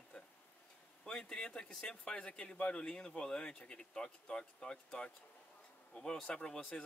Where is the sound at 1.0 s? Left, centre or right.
Centre.